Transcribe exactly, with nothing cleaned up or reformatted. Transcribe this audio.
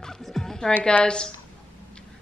All right, guys.